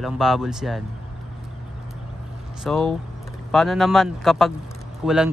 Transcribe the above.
Walang bubbles yan. So, paano naman kapag walang